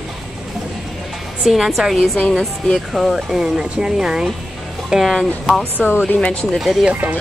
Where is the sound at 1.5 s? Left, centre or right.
Centre.